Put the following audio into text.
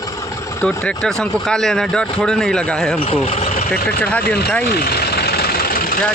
तो ट्रैक्टर से हमको का लेना, डर थोड़े नहीं लगा है हमको। ट्रैक्टर चढ़ा दिया का ही। क्या।